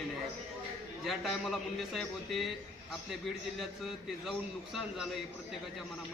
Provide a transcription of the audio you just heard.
ज्या टायमाला मुंडे साहेब होते, आपल्या बीड जिल्ह्याचं ते जाऊन नुकसान झालं हे प्रत्येकाच्या मनामध्ये.